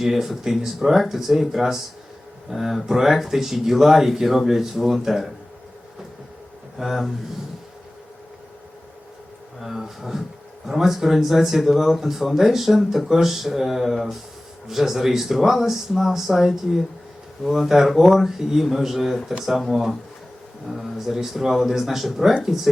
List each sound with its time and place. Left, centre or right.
0.0 s speech: centre
6.7 s speech: centre
9.6 s speech: centre
20.7 s speech: centre